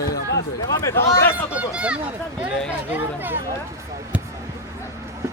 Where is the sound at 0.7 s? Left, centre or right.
Left.